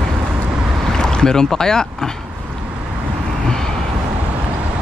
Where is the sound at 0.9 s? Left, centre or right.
Left.